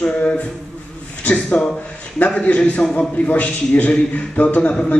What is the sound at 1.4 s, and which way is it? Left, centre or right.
A man's voice, left.